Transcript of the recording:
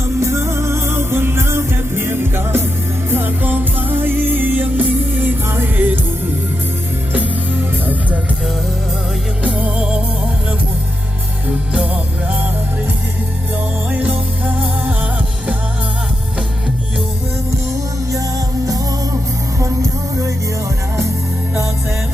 มหนาวก็หนาวแค่เพียงกายถ้ากองไฟ ยังมีไออุ่น หากจากเธอยังหอมละมุน ดุจดอกราตรีลอยลงข้างทาง อยู่เมืองหลวงยามเหงา คนเหงาโดยเดียวดายตากแสง